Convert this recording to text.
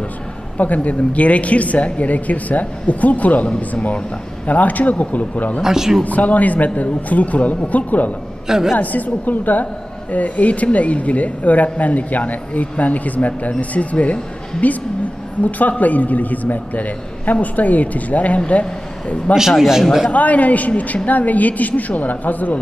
Bakın dedim, gerekirse okul kuralım bizim orada. Yani aşçılık okulu kuralım. Aşçı okulu. Salon hizmetleri okulu kuralım. Okul kuralım. Evet. Yani siz okulda eğitimle ilgili öğretmenlik, yani eğitmenlik hizmetlerini siz verin. Biz mutfakla ilgili hizmetleri hem usta eğiticiler hem de materyal içinden. Aynen işin içinden ve yetişmiş olarak hazır olarak.